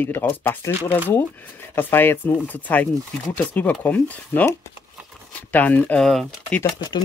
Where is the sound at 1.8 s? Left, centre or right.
Centre.